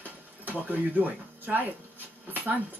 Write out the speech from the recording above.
The fuck are you doing? Try it. It's fun.